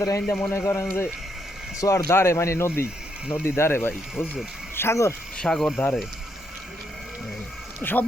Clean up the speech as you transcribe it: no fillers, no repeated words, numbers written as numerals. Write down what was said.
মনে করেন যে চর ধারে, মানে নদী, নদী ধারে ভাই, বুঝছেন? সাগর। সাগর ধারে। সব।